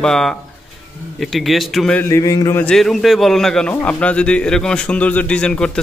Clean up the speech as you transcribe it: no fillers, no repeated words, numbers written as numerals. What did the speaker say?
বা একটি গেস্ট রুমে, লিভিং রুমে, যে রুমটাই বলো না কেন, আপনারা যদি এরকম সৌন্দর্য ডিজাইন করতে।